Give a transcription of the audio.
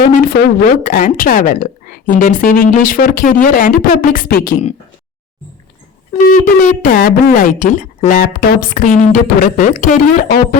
German for work and travel. Intensive English for career and public speaking. വീട്ടിലെ table ലൈറ്റിൽ laptop സ്ക്രീനിന്റെ പുറത്ത് career.